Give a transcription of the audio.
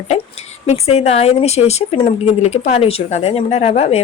Mix ചെയ്തായതിന് ശേഷം പിന്നെ നമുക്ക് ഇതിലേക്ക് പാൽ ഒഴിച്ച് കൊടുക്കാം. അതായത് നമ്മുടെ റവ.